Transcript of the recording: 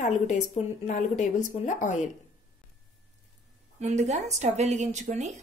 4 table స్పూన్ల oil. ముందుగా stove వెలిగించుకొని